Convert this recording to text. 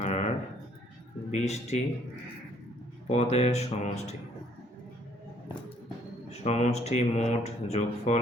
ধারার 20টি পদের সমষ্টি মোট যোগফল।